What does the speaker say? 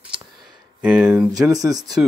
In Genesis 2,